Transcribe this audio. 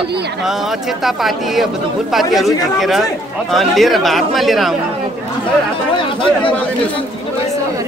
अक्षतापाती फुलपातीहरू झिकेर लिएर हातमा लिएर आउनु।